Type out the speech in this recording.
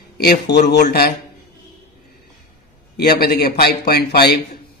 ये 4 वोल्ट है, यहाँ पे देखिए 5.5।